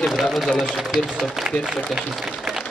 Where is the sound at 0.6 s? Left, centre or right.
Centre.